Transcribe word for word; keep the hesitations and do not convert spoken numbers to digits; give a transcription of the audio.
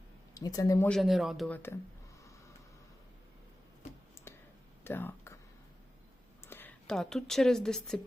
І це не може не радувати. Так. Так, тут через дисципліну.